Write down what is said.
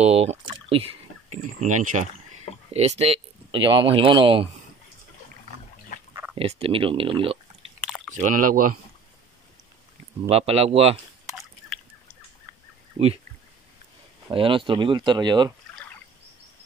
Uy, engancha. Este lo llamamos el mono. Este, miro, miro, miro. Se van al agua. Va para el agua. Uy. Allá nuestro amigo el tarrayador.